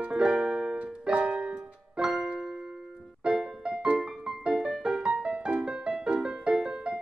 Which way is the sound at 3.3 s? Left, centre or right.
Centre.